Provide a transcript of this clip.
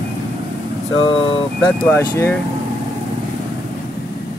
So, flat washer.